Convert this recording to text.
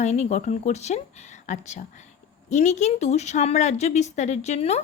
বাহিনী গঠন করছেন। আচ্ছা, ইনি কিন্তু সাম্রাজ্য বিস্তারের জন্য।